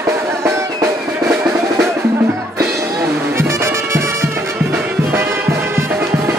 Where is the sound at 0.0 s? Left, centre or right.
Right.